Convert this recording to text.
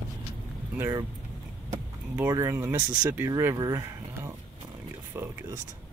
They're bordering the Mississippi River. Oh, I get focused.